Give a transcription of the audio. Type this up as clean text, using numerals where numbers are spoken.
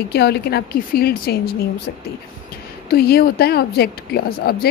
क्या हो, लेकिन आपकी फील्ड चेंज नहीं हो सकती। तो ये होता है ऑब्जेक्ट क्लॉज।